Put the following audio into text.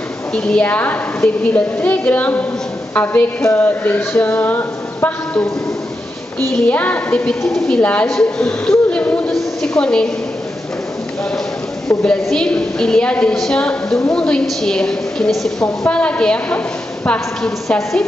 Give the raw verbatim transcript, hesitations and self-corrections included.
Il y a des villes très grandes avec des gens partout. Il y a des petits villages où tout le monde se connaît. Au Brésil, il y a des gens du monde entier qui ne se font pas la guerre parce qu'ils s'acceptent.